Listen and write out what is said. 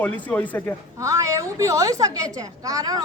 Policy હોઈ શકે? હા, એવું બી હોઈ શકે છે, કારણ.